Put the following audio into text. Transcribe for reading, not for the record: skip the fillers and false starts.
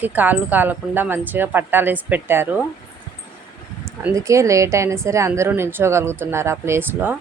కాళ్ళు కాలకుండా మంచిగా పట్టాలేసి పెట్టారు. అందుకే లేట్ అయినా సరే అందరూ నిల్చోగలుగుతున్నారు ఆ ప్లేస్లో.